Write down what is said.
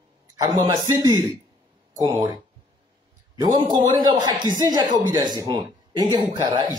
Harumwa masidiri Komori. Leo Mkomori ngapvo haki zindji yakaubidi azihundre. Enge huka raisi.